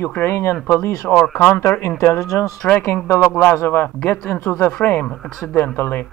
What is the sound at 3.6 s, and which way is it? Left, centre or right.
Speech, left.